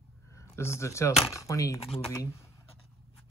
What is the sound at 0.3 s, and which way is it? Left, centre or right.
Speech, centre.